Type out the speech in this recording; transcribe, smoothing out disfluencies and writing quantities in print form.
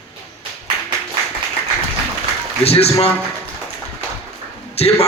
વિશેષમાં જે.